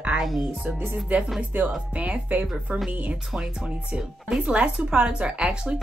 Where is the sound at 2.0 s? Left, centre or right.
Right.